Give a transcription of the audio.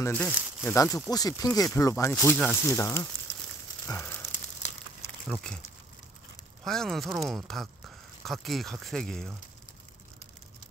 난초 꽃이 핀 게 별로 많이 보이진 않습니다. 이렇게 화양은 서로 다 각기 각색이에요.